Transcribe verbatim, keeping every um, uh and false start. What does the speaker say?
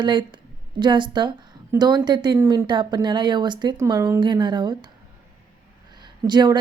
लई जास्त दोन ते तीन मिनटं आपण याला व्यवस्थित मळून घेणार आहोत. जेवढं.